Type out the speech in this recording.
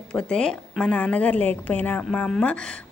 లేకపోతే మా నాన్నగారు లేకపోయినా మా అమ్మ.